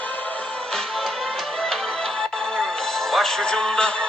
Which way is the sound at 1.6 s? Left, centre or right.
Centre.